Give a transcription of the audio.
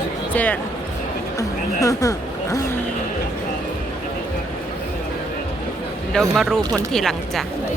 เจ๊ เดี๋ยวมารู้ผลทีหลังจ้ะ